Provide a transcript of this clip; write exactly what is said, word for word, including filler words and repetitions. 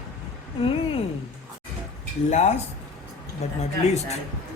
Last but not least.